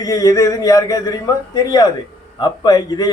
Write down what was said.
எது எதுன்னு யாருக்காவது தெரியுமா? தெரியாது. அப்ப இதை.